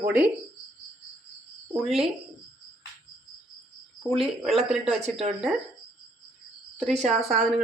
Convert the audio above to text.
പൊടി, ഉള്ളി, പുളി വെള്ളത്തിലിട്ട് വെച്ചിട്ടുണ്ട്. ഇത്രയും സാധനങ്ങൾ.